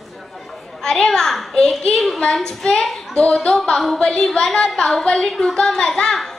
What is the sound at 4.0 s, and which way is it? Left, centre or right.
A woman's voice, centre.